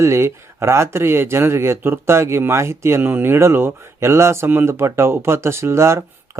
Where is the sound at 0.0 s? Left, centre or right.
Right.